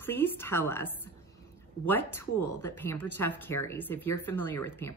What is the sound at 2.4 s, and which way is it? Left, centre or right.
Speech, left.